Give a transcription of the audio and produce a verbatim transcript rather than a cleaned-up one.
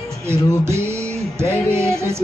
It'll be, baby, if it's